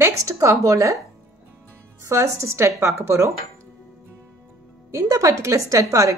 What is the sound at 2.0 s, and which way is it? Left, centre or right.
A woman's voice, right.